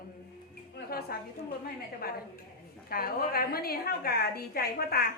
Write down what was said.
โทรศัพท์อยู่ทั้งรถไม่แม่จะบาด ค่ะโอ้กะเมื่อนี้เฮากะดีใจพ่อตา